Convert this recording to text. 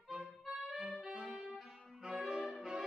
(no speech)